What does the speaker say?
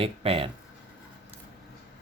เลข8